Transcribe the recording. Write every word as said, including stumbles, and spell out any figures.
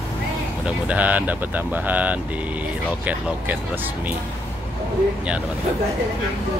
Mudah-mudahan dapat tambahan di loket-loket resminya teman-teman.